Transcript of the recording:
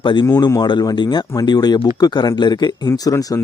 13 model வண்டிங்க. வண்டியுடைய book கரண்ட்டில் இருக்குது. இன்சூரன்ஸ் வந்து